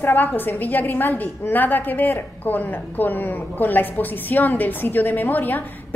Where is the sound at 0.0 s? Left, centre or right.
Left.